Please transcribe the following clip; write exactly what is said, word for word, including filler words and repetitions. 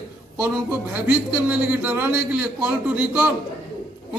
और उनको भयभीत करने के लिए, डराने के लिए call to recall.